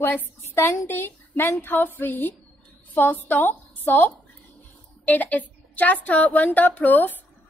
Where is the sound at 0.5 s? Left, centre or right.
Left.